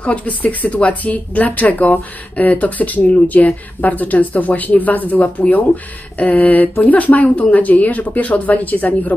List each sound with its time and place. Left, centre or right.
0.0 s speech: left